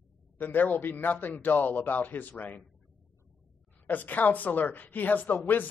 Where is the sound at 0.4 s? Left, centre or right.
Left.